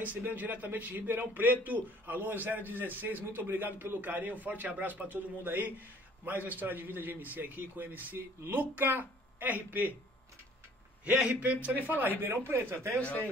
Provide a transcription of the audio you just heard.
Recebendo diretamente de Ribeirão Preto. Alô 016, muito obrigado pelo carinho, um forte abraço para todo mundo aí. Mais uma história de vida de MC aqui com o MC Luca RP. RP não precisa nem falar, Ribeirão Preto, até eu sei.